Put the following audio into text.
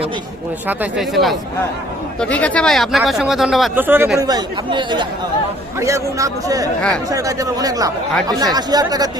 উনি 27 চাইছে লাস্ট। তো ঠিক আছে ভাই, আপনাকে অসংখ্য ধন্যবাদ। দোসরাকে বলি ভাই, আপনি এই হারিয়া গরু না পুষে হ্যাঁ। গাড়িতে অনেক লাভ। হাড্ডি আপনার 80,000 টাকা।